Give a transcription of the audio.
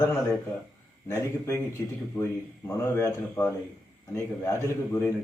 ఆదరణ లేక నలిగిపోయి చితికిపోయి మనోవేదన పాలై అనేక వ్యాధులకు గురైన.